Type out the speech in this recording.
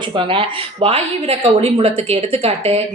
வச்சுக்கோங்க. வாயு விரக்க ஒளி மூலத்துக்கு எடுத்துக்காட்டு.